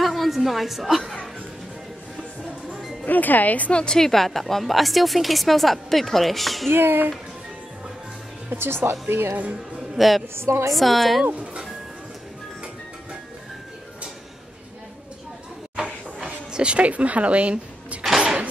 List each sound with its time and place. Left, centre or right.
0.0 s a sound: centre
3.1 s speech: left
3.7 s a woman's voice: left
4.0 s a woman's voice: centre
6.7 s speech: right
8.5 s speech: right
9.8 s a woman's voice: centre
10.3 s a woman's voice: right
10.7 s a woman's voice: centre
15.7 s a sound: right
16.7 s speech: right
18.0 s music: centre